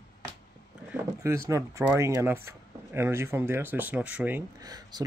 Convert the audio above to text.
Because it's not drawing enough energy from there, so it's not showing. So